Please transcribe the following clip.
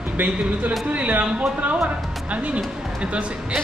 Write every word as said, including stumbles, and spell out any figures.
veinte minutos de lectura y le damos otra hora al niño. Entonces,